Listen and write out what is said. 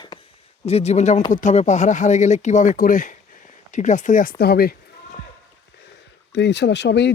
যে জীবনযাপন করতে হবে, পাহাড়ে হারে গেলে কীভাবে করে ঠিক রাস্তা দিয়ে আসতে হবে। তো ইনশাল্লাহ সবাই।